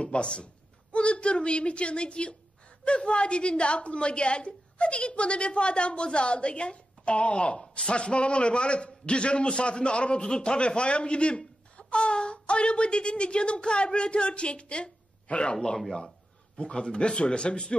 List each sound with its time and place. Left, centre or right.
0.0 s a man's voice: left
15.5 s speech: left